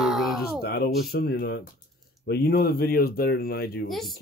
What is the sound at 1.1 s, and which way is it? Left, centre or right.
Speech, left.